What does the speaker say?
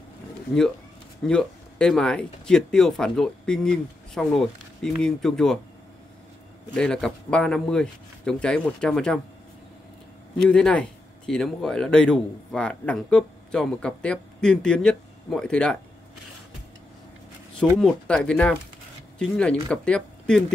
Nhựa êm ái, triệt tiêu phản dội, pin nghiêng xong rồi, pin nghiêng chuông chùa. Đây là cặp 350, chống cháy 100%. Như thế này thì nó mới gọi là đầy đủ và đẳng cấp cho một cặp tép tiên tiến nhất mọi thời đại. Số 1 tại Việt Nam chính là những cặp tép tiên tiến.